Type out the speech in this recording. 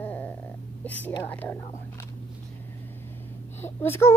Slow, I don't know. Let's go.